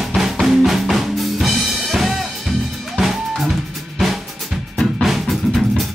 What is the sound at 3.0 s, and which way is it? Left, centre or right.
Drum kit, centre.